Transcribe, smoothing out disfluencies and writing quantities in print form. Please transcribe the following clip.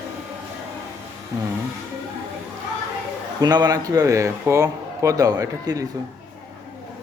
হুম, কুনা বানান কিভাবে? প প দাও। এটা কি লিখো?